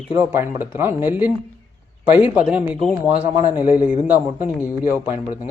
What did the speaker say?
Kilo பயன்படுத்தலாம். நெல்லின் பயிர் பார்த்தீங்கன்னா மிகவும் மோசமான நிலையில் இருந்தால் மட்டும் நீங்கள் யூரியாவை பயன்படுத்துங்க.